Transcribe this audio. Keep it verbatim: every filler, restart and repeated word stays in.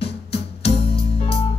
(no speech)